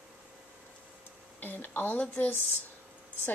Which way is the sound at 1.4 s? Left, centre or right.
Left.